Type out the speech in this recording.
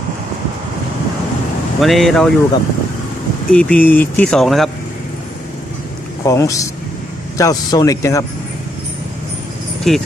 วันนี้เราอยู่กับ EP ที่ 2 นะครับ ของ เจ้าโซนิกนะครับ ที่